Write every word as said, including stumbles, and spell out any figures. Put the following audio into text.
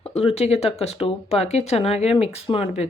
ರುಚಿಗೆ ತಕ್ಕಷ್ಟು ಉಪ್ಪು ಹಾಕಿ ಚೆನ್ನಾಗೇ ಮಿಕ್ಸ್ ಮಾಡಬೇಕು.